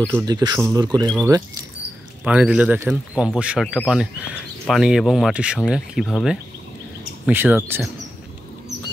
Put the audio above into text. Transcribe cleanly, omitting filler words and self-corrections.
চতুর্দিকে সুন্দর করে এভাবে পানি দিলে দেখেন কম্পোস্ট সারটা পানি এবং মাটির সঙ্গে কিভাবে মিশে যাচ্ছে।